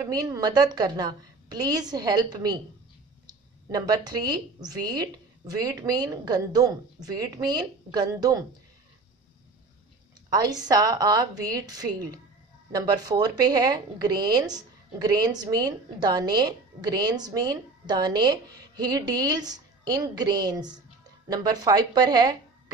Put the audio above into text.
Mean मदद करना। Please help me. Number 3 wheat. Wheat mean गंदुम। Wheat mean गंदुम। I saw a wheat field. Number 4 पे है grains. Grains mean दाने। Grains mean दाने। He deals in grains. Number 5 पर है।